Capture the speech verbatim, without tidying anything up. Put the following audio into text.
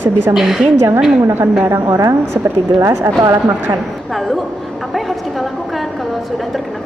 Sebisa mungkin jangan menggunakan barang orang seperti gelas atau alat makan. Lalu, apa yang harus kita lakukan kalau sudah terkena